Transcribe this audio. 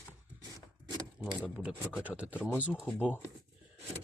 Надо буде прокачати тормозуху, бо.